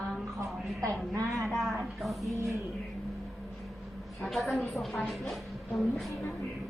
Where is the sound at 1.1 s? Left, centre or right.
Right.